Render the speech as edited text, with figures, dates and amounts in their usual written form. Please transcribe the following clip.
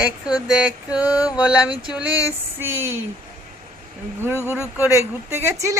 দেখো দেখো, বল আমি চলে এসেছি। ঘুরু ঘুরু করে ঘুরতে গেছিলে।